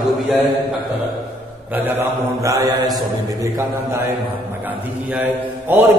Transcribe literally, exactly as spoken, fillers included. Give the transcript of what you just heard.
भी आए, डॉक्टर राजा राम मोहन राय आए, स्वामी विवेकानंद आए, महात्मा गांधी जी आए और।